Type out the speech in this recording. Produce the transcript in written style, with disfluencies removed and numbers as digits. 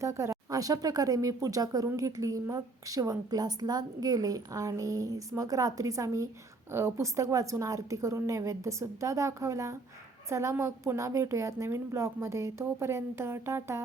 करा. अशा प्रकारे मी पूजा करून घेतली. मग शिवण क्लासला गेले आणि मग रात्रीच आम्ही पुस्तक वाचून आरती करून नैवेद्यसुद्धा दाखवला. चला मग पुन्हा भेटूयात नवीन ब्लॉगमध्ये. तोपर्यंत टाटा.